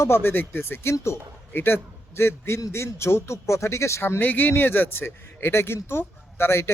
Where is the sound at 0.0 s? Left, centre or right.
Left.